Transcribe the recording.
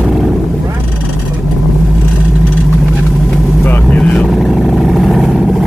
Fucking hell.